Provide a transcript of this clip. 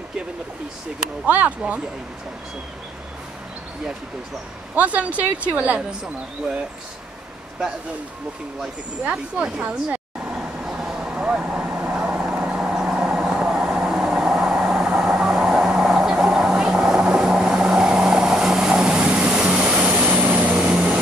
Giving the peace signal. I had one. Yeah, Amy Thompson. Yeah, she does that. 172, 211. Works. It's better than looking like a complete We had flight idiot. time, there. Alright.